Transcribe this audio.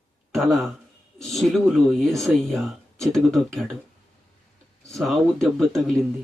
తల సిలువలో యేసయ్య చితకదొక్కాడు. సావు దెబ్బ తగిలింది.